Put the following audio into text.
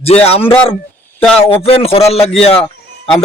যে আমরারটা ওপেন করার লাগিয়া। আমরা।